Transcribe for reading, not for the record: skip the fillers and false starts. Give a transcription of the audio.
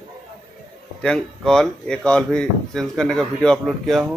Tank call, ये call भी change करने का वीडियो अपलोड किया हूँ।